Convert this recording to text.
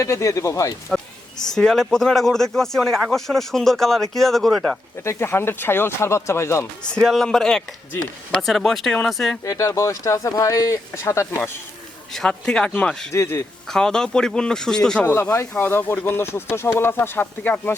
রেটে দিয়ে দিব ভাই। সিরিয়ালে প্রথমে একটা গরু দেখতে পাচ্ছি, অনেক আকর্ষণীয় সুন্দর কালারে, কি জাতের গরু এটা? এটা একটি 100 সাইওয়াল ষাঁড় বাচ্চা ভাইজান। Serial number 1। জি। বাচ্চার বয়সটা কেমন আছে? এটার বয়সটা আছে ভাই 7-8 মাস। 7 থেকে 8 মাস। জি জি। খাওয়া দাওয়া পরিপূর্ণ, সুস্থ সবল। ইনশাআল্লাহ ভাই, খাওয়া দাওয়া পরিপূর্ণ সুস্থ সবল আছে। আর 7 থেকে 8 মাস।